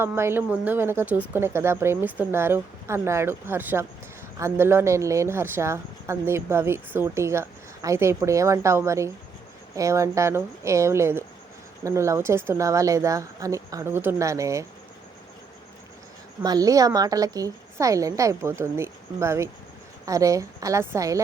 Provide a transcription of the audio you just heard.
అమ్మాయిలు ముందు వెనక చూసుకునే కదా ప్రేమిస్తున్నారు అన్నాడు హర్ష. అందులో నేను లేను హర్ష అంది భవి సూటిగా. అయితే ఇప్పుడు ఏమంటావు మరి? ఏమంటాను? ఏం లేదు. నన్ను లవ్ చేస్తున్నావా లేదా అని అడుగుతున్నానే. మళ్ళీ ఆ మాటలకి సైలెంట్ అయిపోతుంది భవి. అరే అలా సైలెంట్.